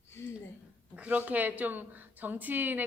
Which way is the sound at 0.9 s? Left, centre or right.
Centre.